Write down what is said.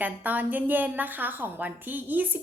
กันตอนเย็นๆนะคะของวันที่